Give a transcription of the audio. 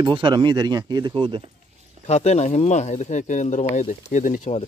बहुत सारा अम्मी इधर ही है, ये देखो उधर खाते ना हिम्मा है, देखो के अंदर वहाँ, ये देख, ये दे नीचे वहाँ।